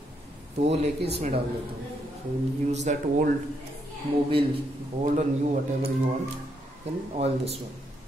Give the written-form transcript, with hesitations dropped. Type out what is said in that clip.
तो वो लेके इसमें डाल देता हूँ। So use that old Mobil, old or new, whatever you want, then oil this one.